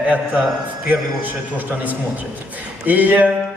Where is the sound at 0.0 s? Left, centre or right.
Right.